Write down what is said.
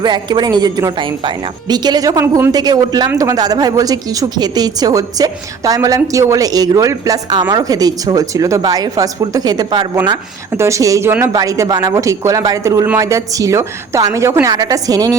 একেবারে নিজের জন্য টাইম পায় না। বিকেলে যখন ঘুম থেকে উঠলাম, তোমার দাদাভাই বলছে কিছু খেতে ইচ্ছে হচ্ছে, তো আমি বললাম কি? ও বলে egg roll, plus আমারও খেতে ইচ্ছে হচ্ছিলো। তো বাইরের ফাস্টফুড তো খেতে পারবো না, তো সেই জন্য বাড়িতে বানাবো ঠিক করলাম। বাড়িতে রুল ময়দা ছিল, তো আমি যখন আটাটা সেনে নিয়ে